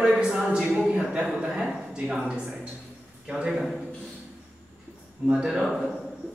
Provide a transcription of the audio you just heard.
बड़े विशाल जीवों की हत्या होता है जिगांटिसाइड। क्या हो जाएगा? Murder of.